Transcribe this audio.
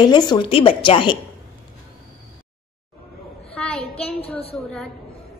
पहले सुरती बच्चा है। હાય, કેમ છો સુરત?